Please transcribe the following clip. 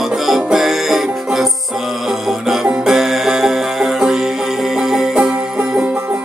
The babe, the Son of Mary.